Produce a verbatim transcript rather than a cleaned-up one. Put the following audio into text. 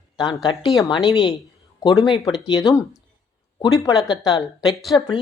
தான் கட்டிய மனைவியை கொடுமைப்படுத்தியதும், குடிப்பழக்கத்தால் பெற்ற பிள்ளை.